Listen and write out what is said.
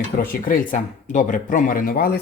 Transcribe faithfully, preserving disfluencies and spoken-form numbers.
Хороші крильця добре промаринувалися.